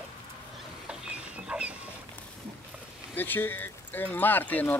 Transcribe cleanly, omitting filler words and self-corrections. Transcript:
Deci în martie, normal.